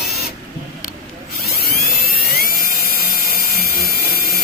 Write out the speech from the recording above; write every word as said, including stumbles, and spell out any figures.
(no speech)